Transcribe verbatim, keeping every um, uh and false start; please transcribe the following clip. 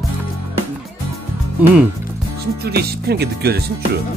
음, 심줄이 씹히는 게 느껴져, 심줄.